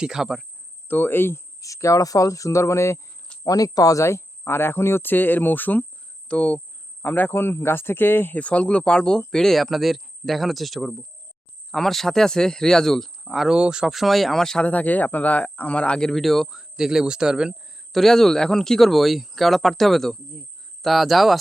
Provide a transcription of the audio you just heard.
খাবার। তো এই কেওড়া ফল সুন্দরবনে অনেক পাওয়া যায়, আর এখনই হচ্ছে এর মৌসুম। তো আমরা এখন গাছ থেকে এই ফলগুলো পারবো, পেড়ে আপনাদের দেখানোর চেষ্টা করব। আমার সাথে আছে রিয়াজুল, আরও সবসময় আমার সাথে থাকে, আপনারা আমার আগের ভিডিও দেখলে বুঝতে পারবেন। তো রিয়াজুল, এখন কি করবো? ওই কেওড়া পারতে হবে তো? তা যাও।